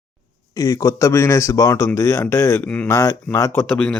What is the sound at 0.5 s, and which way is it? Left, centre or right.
Speech, left.